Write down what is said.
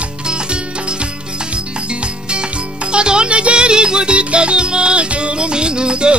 Agone jeri gudi kagima churu minudo.